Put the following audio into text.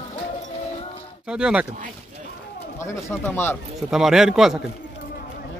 Só de onde, Raquel? Fazenda Santa Amaro. Santa Maria, era em quase, Raquel?